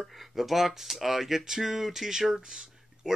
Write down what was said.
The box, you get two t-shirts.